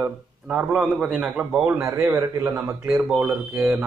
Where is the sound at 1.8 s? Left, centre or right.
Right.